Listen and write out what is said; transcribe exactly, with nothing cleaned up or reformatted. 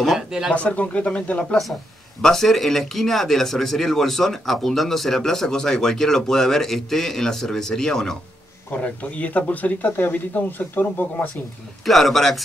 ¿Cómo? ¿Va a ser concretamente en la plaza? Va a ser en la esquina de la cervecería El Bolsón, apuntando hacia la plaza, cosa que cualquiera lo pueda ver, esté en la cervecería o no. Correcto. Y esta pulserita te habilita un sector un poco más íntimo. Claro, para.